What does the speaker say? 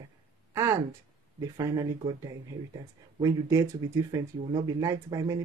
And they finally got their inheritance. When you dare to be different, you will not be liked by many.